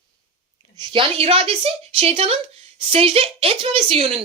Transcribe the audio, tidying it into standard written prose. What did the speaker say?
Yani iradesi şeytanın secde etmemesi yönünde.